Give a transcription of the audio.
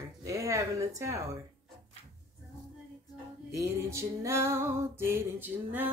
They're having a tower. Didn't you know? Didn't you know?